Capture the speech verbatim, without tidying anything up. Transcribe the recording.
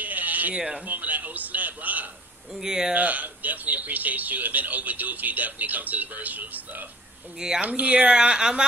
Yeah. Performing at Oh Snap Live. Yeah. I definitely appreciate you. It's been overdue for you definitely come to the virtual stuff. Yeah, I'm here. I, I'm